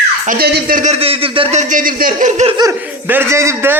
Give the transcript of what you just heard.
जयदीप धर धर, जयदीप धर धर, जयदीप धर धर धर धर धर, जयदीप धर.